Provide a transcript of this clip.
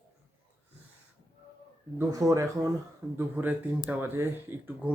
দুপুর এখন দুপুরে 3টা বাজে, একটু ঘুম।